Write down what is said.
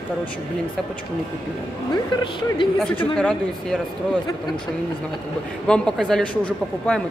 Короче, блин, цепочку не купили. Ну и хорошо, деньги Наташа что-то радуется, я расстроилась, потому что, ну не знаю, как бы вам показали, что уже покупаем.